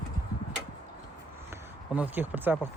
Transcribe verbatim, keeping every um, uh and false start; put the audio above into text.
Бо на таких прицепах.